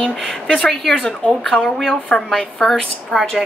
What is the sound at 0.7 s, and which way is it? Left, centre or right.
A woman's voice, centre.